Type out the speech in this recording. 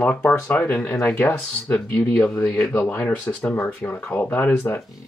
Lockbar side, and I guess the beauty of the liner system, or if you want to call it that, is that